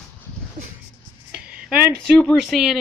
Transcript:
I'm Super Saiyan.